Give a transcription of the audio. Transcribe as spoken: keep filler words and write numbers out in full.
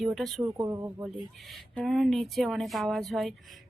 ভিডিওটা শুরু করবো বলেই, কেননা নিচে অনেক আওয়াজ হয়।